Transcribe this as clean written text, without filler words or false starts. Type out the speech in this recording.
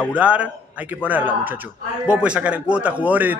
Laburar, hay que ponerla, muchachos. Vos podés sacar en cuota jugadores de